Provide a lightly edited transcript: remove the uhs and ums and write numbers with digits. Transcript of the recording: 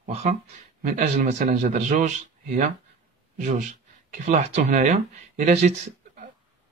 واخا، من أجل مثلا جذر جوج هي جوج. كيف لاحظتوا هنايا إلا جيت.